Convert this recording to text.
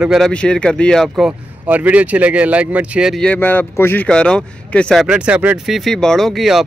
वगैरह भी शेयर कर दी है आपको। और वीडियो अच्छी लगे like comment share. ये मैं अब कोशिश कर रहा हूँ कि सेपरेट सेपरेट फी फी बाड़ों की आप।